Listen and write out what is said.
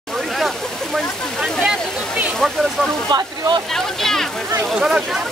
Un patriot.